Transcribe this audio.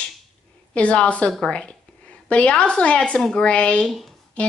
is also gray. But he also had some gray in